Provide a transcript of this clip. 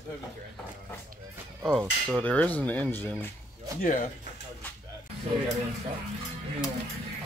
Oh, so there is an engine. Yeah. No.